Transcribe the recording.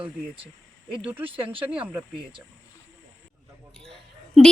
দিয়েছে। এই দুটো স্যাংশনই আমরা পেয়ে যাব।